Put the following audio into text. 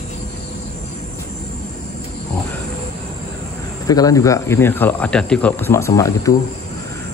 Oh. Tapi kalian juga ini ya, kalau hati-hati kalau ke semak-semak gitu.